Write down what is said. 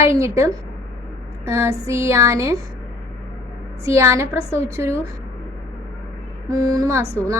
കഴിഞ്ഞിട്ട് സിയാനെ പ്രസവിച്ചൊരു 3 മാസമോ.